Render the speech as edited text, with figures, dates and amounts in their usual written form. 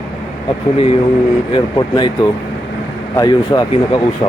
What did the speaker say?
Actually, yung airport na ito, ayon sa aking nakausap,